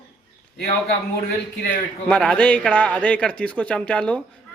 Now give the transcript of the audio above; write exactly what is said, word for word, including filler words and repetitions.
ఇక ఒక మూడు వేలు కిరాయి పెట్టుకో. మరి అదే ఇక్కడ అదే ఇక్కడ తీసుకొచ్చి అమ్మితే వాళ్ళు.